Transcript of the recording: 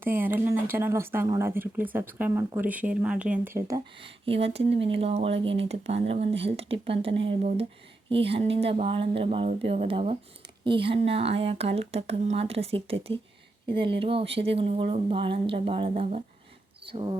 ಮತ್ತು ಯಾರೆಲ್ಲ ನನ್ನ ಚಾನಲ್ ಹೊಸ್ದಾಗಿ ನೋಡತ್ತೀರಿ, ಪ್ಲೀಸ್ ಸಬ್ಸ್ಕ್ರೈಬ್ ಮಾಡ್ಕೊರಿ, ಶೇರ್ ಮಾಡಿರಿ ಅಂತ ಹೇಳ್ತಾ, ಇವತ್ತಿನ ಮಿನಿ ಲಾಗ್ ಒಳಗೆ ಏನೈತಪ್ಪ ಅಂದ್ರೆ ಒಂದು ಹೆಲ್ತ್ ಟಿಪ್ ಅಂತಲೇ ಹೇಳ್ಬೋದು. ಈ ಹಣ್ಣಿಂದ ಭಾಳ ಅಂದ್ರೆ ಭಾಳ ಉಪಯೋಗ ಅದಾವ. ಈ ಹಣ್ಣು ಆಯಾ ಕಾಲಕ್ಕೆ ತಕ್ಕಂಗೆ ಮಾತ್ರ ಸಿಗ್ತೈತಿ. ಇದರಲ್ಲಿರುವ ಔಷಧಿ ಗುಣಗಳು ಭಾಳ ಅಂದ್ರೆ ಭಾಳ ಅದಾವ. ಸೊ.